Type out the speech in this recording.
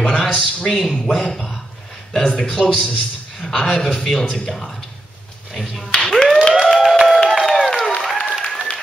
When I scream, Wepa, that is the closest I ever feel to God. Thank you.